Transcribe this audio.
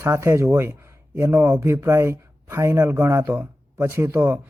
સાથે જ હોય. એનો અભિપ્રાય ફાઇનલ ગણાતો. પછી તો.